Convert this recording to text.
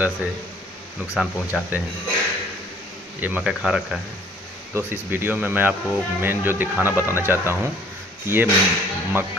से नुकसान पहुंचाते हैं। ये मकई खा रखा है। दोस्त, इस वीडियो में मैं आपको मेन जो दिखाना बताना चाहता हूँ कि ये मक्का।